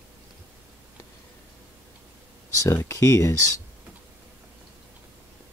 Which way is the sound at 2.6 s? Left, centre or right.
Left.